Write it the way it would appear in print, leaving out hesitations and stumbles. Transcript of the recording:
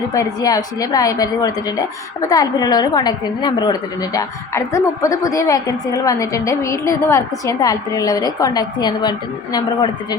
പരിചയം ആവശ്യമില്ല. പ്രായപരിധി കൊടുത്തിട്ടുണ്ട്. അപ്പോൾ താല്പര്യമുള്ളവർ കോൺടാക്ട് ചെയ്യുന്ന നമ്പർ കൊടുത്തിട്ടുണ്ട് കേട്ടോ. അടുത്ത 30 പുതിയ വേക്കൻസികൾ വന്നിട്ടുണ്ട്. വീട്ടിലിരുന്ന് വർക്ക് ചെയ്യാൻ താല്പര്യമുള്ളവർ കോൺടാക്ട് ചെയ്യാമെന്ന് പറഞ്ഞിട്ട് നമ്പർ കൊടുത്തിട്ടുണ്ട്.